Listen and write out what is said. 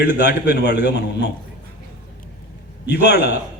ఏళ్ళు దాటిపోయిన వాళ్ళుగా మనం ఉన్నాం. ఇవాళ.